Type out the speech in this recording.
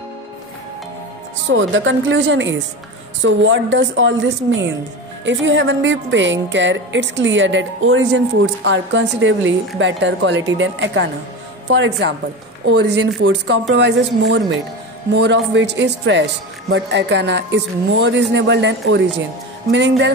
So the conclusion is, so what does all this mean? If you haven't been paying care, it's clear that Orijen Foods are considerably better quality than Acana. For example, Orijen Foods compromises more meat, more of which is fresh, but Acana is more reasonable than Orijen, meaning their